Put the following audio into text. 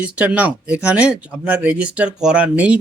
Register নাও, এখানে আপনার register করা নেই।